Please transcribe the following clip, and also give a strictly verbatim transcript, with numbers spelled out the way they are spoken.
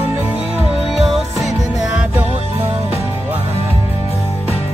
In the New York City, and I don't know why.